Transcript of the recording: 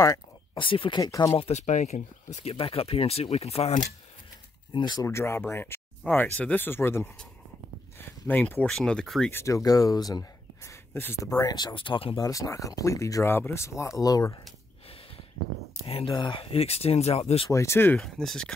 All right, let's see if we can't come off this bank and let's get back up here and see what we can find in this little dry branch. All right, so this is where the main portion of the creek still goes, and this is the branch I was talking about. It's not completely dry, but it's a lot lower. And it extends out this way too. This is